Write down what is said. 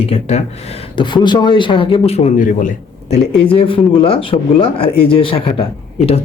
একটা। তো ফুল সহ এই শাখাকে পুষ্পমঞ্জরি বলে। তাহলে এই যে ফুলগুলা সবগুলা আর এই যে শাখাটা, এটা।